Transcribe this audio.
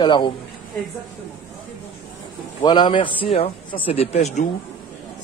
À l'arôme. Exactement. Voilà, merci. Hein. Ça, c'est des pêches d'où?